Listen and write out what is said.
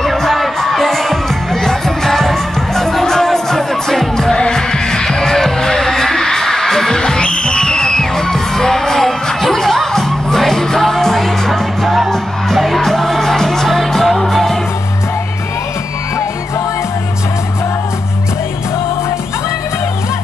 The right thing, it doesn't matter, doesn't matter to the tender. Here we go. Where you going? Where you trying to go? Where you going? Where you trying to go, baby? Where you going? Where you trying to go? Where you going? Where you trying to go?